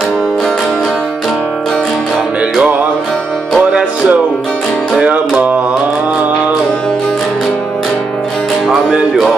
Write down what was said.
A melhor oração é amar. A melhor.